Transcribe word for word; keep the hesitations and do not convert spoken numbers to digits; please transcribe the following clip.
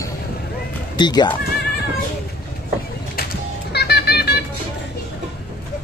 Tiga.